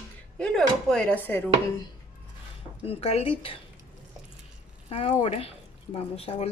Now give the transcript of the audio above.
Y luego poder hacer un caldito. Ahora vamos a voltear.